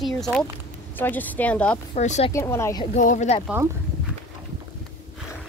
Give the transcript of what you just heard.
Years old, so I just stand up for a second when I go over that bump.